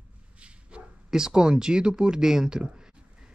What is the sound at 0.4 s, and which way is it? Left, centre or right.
Speech, right.